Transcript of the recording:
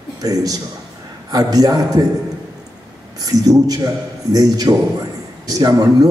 Penso, abbiate fiducia nei giovani. Siamo noi.